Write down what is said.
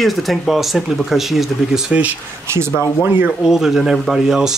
She is the tank boss simply because she is the biggest fish. She's about 1 year older than everybody else.